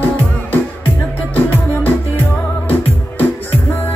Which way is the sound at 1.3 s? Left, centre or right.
Left.